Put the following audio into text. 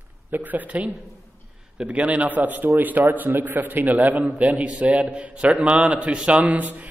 Luke 15. The beginning of that story starts in Luke 15:11. Then he said, a certain man had two sons.